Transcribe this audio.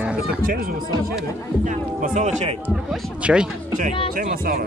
Это чай же, масала чай, да? Да. Масала чай. Чай? Чай, чай масала.